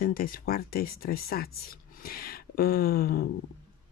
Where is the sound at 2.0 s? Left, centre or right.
Left.